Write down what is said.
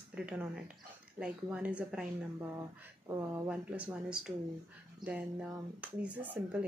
written on it. Like 1 is a prime number, 1 plus 1 is 2. Then these are simple.